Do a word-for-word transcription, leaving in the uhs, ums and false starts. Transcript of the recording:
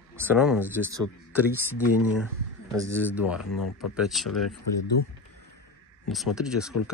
Все равно здесь вот три сиденья, а здесь два. Но по пять человек в ряду. Ну, смотрите, сколько.